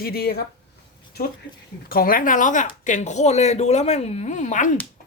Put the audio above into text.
TD ครับ ชุดของแร็กนาร็อกอ่ะ เก่งโคตรเลยดูแล้วแม่งมัน